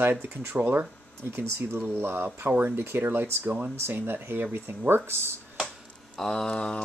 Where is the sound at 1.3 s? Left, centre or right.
Right.